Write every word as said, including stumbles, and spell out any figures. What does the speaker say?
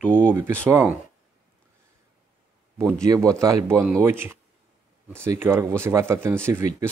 YouTube. Pessoal, bom dia, boa tarde, boa noite. Não sei que hora que você vai estar tendo esse vídeo.